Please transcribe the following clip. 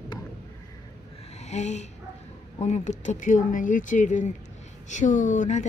에이, 오늘부터 비 오면 일주일은 시원하다.